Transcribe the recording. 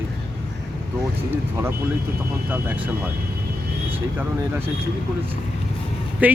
তো চুরি ধরা পড়লেই তো তখন তার অ্যাকশন হয়, সেই কারণে এরা সেই চুরি করেছে। তো এই।